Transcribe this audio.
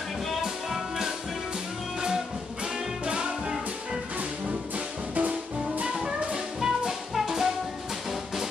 You don't want me to do the things I do.